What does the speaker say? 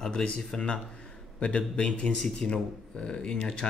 Aggressive እና በ intensity ነው የኛ።